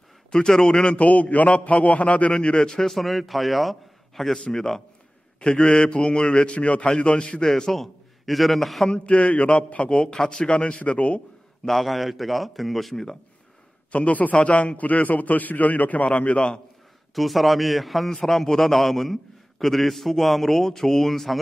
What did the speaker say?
둘째로 우리는 더욱 연합하고 하나 되는 일에 최선을 다해야 하겠습니다. 개교회의 부흥을 외치며 달리던 시대에서 이제는 함께 연합하고 같이 가는 시대로 나아가야 할 때가 된 것입니다. 전도서 4장 9절에서부터 12절은 이렇게 말합니다. 두 사람이 한 사람보다 나음은 그들이 수고함으로 좋은 상을